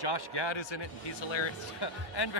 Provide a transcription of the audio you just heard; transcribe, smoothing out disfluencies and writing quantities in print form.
Josh Gad is in it, and he's hilarious. And